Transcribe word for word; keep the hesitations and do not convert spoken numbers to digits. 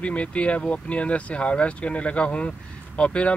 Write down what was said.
मेथी है वो अपने अंदर से हार्वेस्ट करने लगा हूँ। और फिर हम।